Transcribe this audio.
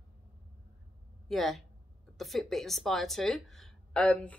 Yeah, the Fitbit Inspire 2.